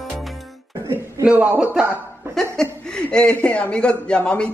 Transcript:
Lo va a botar. Amigos, ya mami.